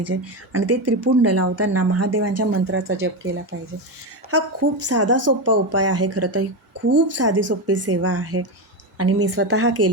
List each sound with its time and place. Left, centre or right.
0.0 s speech: right